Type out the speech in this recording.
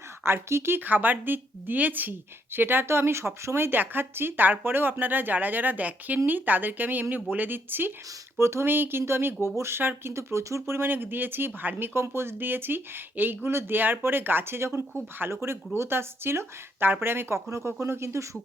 আর কি কি খাবার দিয়েছি সেটা তো আমি সবসময় দেখাচ্ছি, তারপরেও আপনারা যারা যারা দেখেননি তাদেরকে আমি এমনি বলে দিচ্ছি। প্রথমেই কিন্তু আমি গোবর সার কিন্তু প্রচুর পরিমাণে দিয়েছি, ভার্মি কম্পোস্ট দিয়েছি। এইগুলো দেওয়ার পরে গাছে যখন খুব ভালো করে গ্রোথ আসছিল, তারপরে আমি কখনো কখনো কিন্তু